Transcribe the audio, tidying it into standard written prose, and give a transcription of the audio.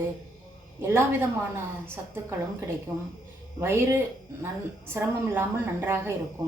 எல்லா விதமான சத்துக்களும் கிடைக்கும். வயிறு சிரமம் இல்லாமல் நன்றாக இருக்கும்.